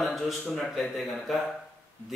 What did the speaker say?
మనం చూసుకున్నట్లయితే కనుక.